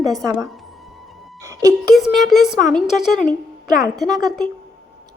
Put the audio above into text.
असावा, इतकीच मी आपल्या स्वामींच्या चरणी प्रार्थना करते.